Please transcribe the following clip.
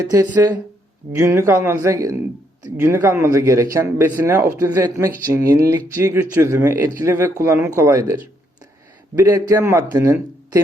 Günlük almanıza gereken besini optimize etmek için yenilikçi güç çözümü etkili ve kullanımı kolaydır. Bir etken maddenin.